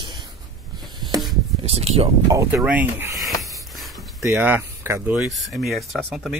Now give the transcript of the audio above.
Esse aqui, ó, All Terrain TA K2 MS, tração também.